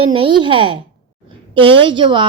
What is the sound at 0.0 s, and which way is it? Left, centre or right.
A woman's voice, right.